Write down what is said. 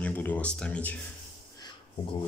Не буду вас томить. Угол.